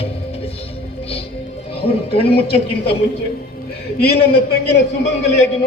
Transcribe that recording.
ಅವರು ಕಣ್ಮುಚ್ಚೋಕ್ಕಿಂತ ಮುಂಚೆ ಈ ನನ್ನ ತಂಗಿನ ಸುಮಂಗಲಿಯಾಗಿ.